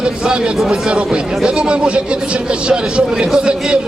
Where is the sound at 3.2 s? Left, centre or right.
Centre.